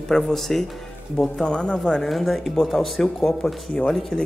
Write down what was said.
Pra você botar lá na varanda e botar o seu copo aqui. Olha que legal.